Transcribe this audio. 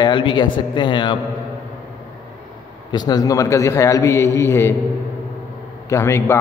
ख़याल भी कह सकते हैं आप। इस नज़्म का मरकज़ी ख़याल भी यही है कि हम एक।